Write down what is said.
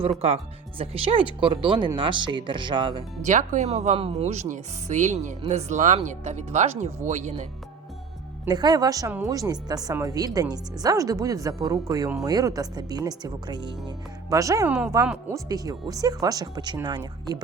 В руках захищають кордони нашої держави. Дякуємо вам, мужні, сильні, незламні та відважні воїни. Нехай ваша мужність та самовідданість завжди будуть запорукою миру та стабільності в Україні. Бажаємо вам успіхів у всіх ваших починаннях і